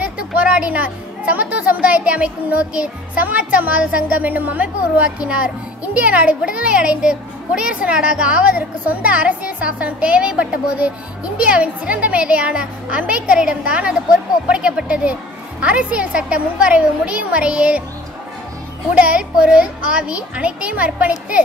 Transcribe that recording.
எதிர்த்து போராடினார். சமத்துவ சமுதாயத்தை அமைக்கும் நோக்கில் சமாஜ் சமாத சங்கம் என்னும் அமைப்பு உருவாக்கினார். இந்திய நாடு விடுதலை அடைந்து குடியரசு நாடாக ஆவதற்கு சொந்த அரசியல் சாசனம் தேவைப்பட்ட போது இந்தியாவின் சிறந்த மேதையான அம்பேத்கரிடம்தான் அந்த பொறுப்பு ஒப்படைக்கப்பட்டது. அரசியல் சட்ட முன்வரைவு முடியும் வரையில் உடல், பொருள், ஆவி அனைத்தையும் அர்ப்பணித்து.